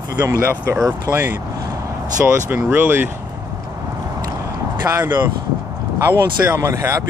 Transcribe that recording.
Of them left the earth plane. So it's been really kind of, I won't say I'm unhappy.